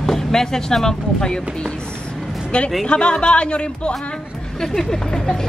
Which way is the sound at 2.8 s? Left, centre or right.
Left.